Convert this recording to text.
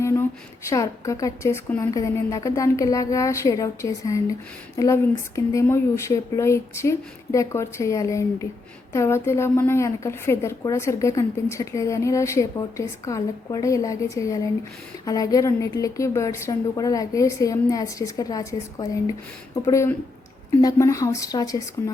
నేను షార్ప్గా కట్ చేసుకున్నాను కదండి ఇందాక, దానికి ఇలాగా షేడ్ అవుట్ చేశానండి. ఇలా వింగ్స్ కిందేమో యూ షేప్లో ఇచ్చి డెకోర్ చేయాలి అండి. తర్వాత ఇలా మనం వెనకాల ఫెదర్ కూడా సరిగ్గా కనిపించట్లేదు అని ఇలా షేప్ అవుట్ చేసి కాళ్ళకు కూడా ఇలాగే చేయాలండి. అలాగే రెండింటికి బర్డ్స్ రెండు కూడా అలాగే సేమ్ యాజిటీస్గా డ్రా చేసుకోవాలండి. ఇప్పుడు ఇందాక మనం హౌస్ డ్రా చేసుకున్నాం.